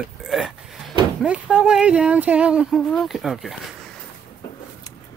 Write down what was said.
Make my way downtown. Okay.